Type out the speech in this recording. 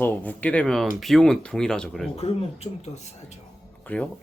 묵게 되면 비용은 동일하죠, 그래도. 그러면 좀 더 싸죠. 그래요?